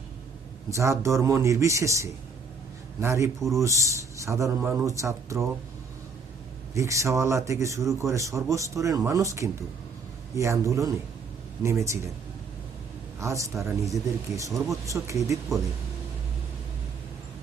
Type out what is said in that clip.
জাত ধর্ম নির্বিশেষে নারী পুরুষ, সাধারণ মানুষ, ছাত্র, রিক্সাওয়ালা থেকে শুরু করে সর্বস্তরের মানুষ কিন্তু এই আন্দোলনে নেমেছিলেন। আজ তারা নিজেদেরকে সর্বোচ্চ ক্রেডিট বলে।